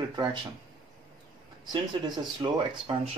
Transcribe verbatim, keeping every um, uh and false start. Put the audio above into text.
Retraction. Since it is a slow expansion,